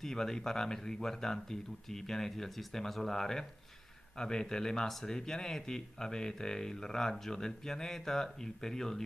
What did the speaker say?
Dei parametri riguardanti tutti i pianeti del Sistema Solare. Avete le masse dei pianeti, avete il raggio del pianeta, il periodo di